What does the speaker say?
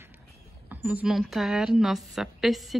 Vamos montar nossa